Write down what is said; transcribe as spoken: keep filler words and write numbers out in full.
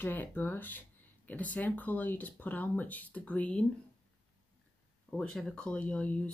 Straight brush. Get the same colour you just put on, which is the green, or whichever colour you're using.